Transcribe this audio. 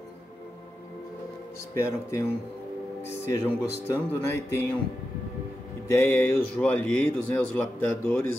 Espero que estejam gostando, né? E tenham ideia aí os joalheiros, né? Os lapidadores.